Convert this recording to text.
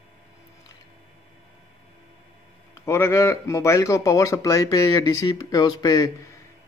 और अगर मोबाइल को पावर सप्लाई पे या डीसी उस पर।